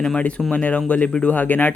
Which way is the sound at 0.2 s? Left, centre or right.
Left.